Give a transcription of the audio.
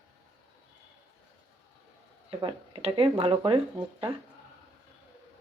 এবার এটাকে ভালো করে মুখটা।